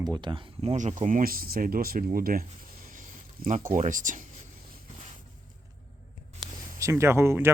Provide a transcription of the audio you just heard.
Робота. Може, комусь цей досвід буде на користь. Всім дякую.